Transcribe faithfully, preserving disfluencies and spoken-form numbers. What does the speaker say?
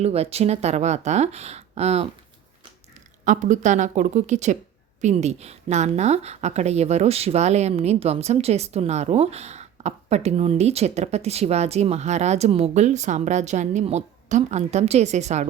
వచ్చిన తర్వాత అప్పుడు తన కొడుకుకి చెప్పింది, నాన్న, అక్కడ ఎవరో శివాలయంని ధ్వంసం చేస్తున్నారు. అప్పటి నుండి ఛత్రపతి శివాజీ మహారాజ్ మొఘల్ సామ్రాజ్యాన్ని మొత్తం అంతం చేసేశాడు.